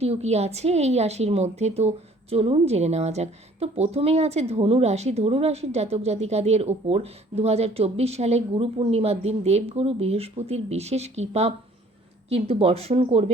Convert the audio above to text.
কি আছে এই রাশির মধ্যে, তো চলুন জেনে নেওয়া যাক। তো প্রথমেই আছে ধনু রাশি। ধনু রাশির জাতক জাতিকাদের ওপর 2024 সালে গুরু পূর্ণিমার দিন দেবগুরু বৃহস্পতির বিশেষ কৃপা কিন্তু বর্ষণ করবে।